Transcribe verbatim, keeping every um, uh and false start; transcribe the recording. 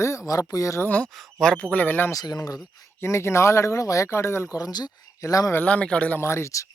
வரப்பு உயரணும், வரப்புக்குள்ளே வெள்ளாமை செய்யணுங்கிறது. இன்றைக்கி நாளடைவில் வயக்காடுகள் குறைஞ்சி எல்லாமே வெள்ளாமை காடுகளாக மாறிடுச்சு.